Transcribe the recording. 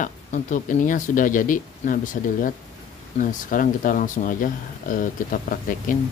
Untuk ininya sudah jadi. Nah, bisa dilihat. Nah, sekarang kita langsung aja kita praktekin.